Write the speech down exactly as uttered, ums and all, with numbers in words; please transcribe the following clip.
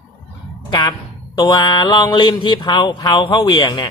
กับตัวร่องริมที่เพลาเพลาเข้าเหวี่ยงเนี่ย